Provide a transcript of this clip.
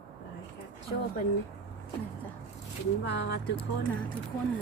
หลายค่ะโชว์เป็น นี่จ้ะ เห็นว่าทุกคน นะทุกคน